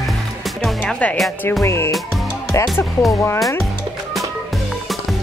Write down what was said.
We don't have that yet, do we? That's a cool one.